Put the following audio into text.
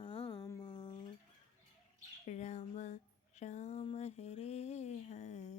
Rama Rama Hare Hare.